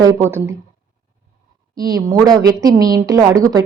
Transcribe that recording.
అయిపోతుంది. ఈ మూడో వ్యక్తి మీ ఇంటిలో అడుగు.